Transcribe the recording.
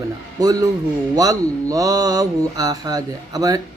না। কুল হুয়াল্লাহু আহাদ। আবার।